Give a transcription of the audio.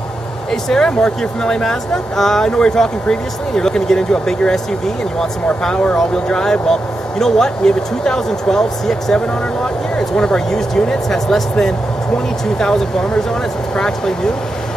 Hey Sarah, Mark here from LA Mazda. I know we were talking previously and you're looking to get into a bigger SUV and you want some more power, all-wheel drive. Well, you know what? We have a 2012 CX-7 on our lot here. It's one of our used units, has less than 22,000 kilometers on it, so it's practically new.